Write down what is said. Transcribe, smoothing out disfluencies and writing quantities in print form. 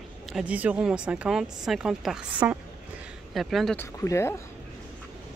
À 10 € moins 50, 50 par 100. Il y a plein d'autres couleurs.